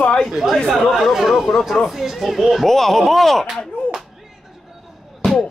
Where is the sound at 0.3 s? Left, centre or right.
Centre.